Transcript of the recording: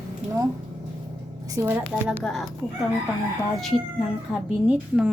No? Kasi wala talaga ako pang budget ng cabinet, mga.